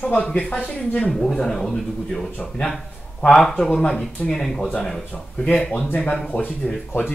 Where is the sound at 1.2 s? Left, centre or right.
Centre; by 5.9 s left.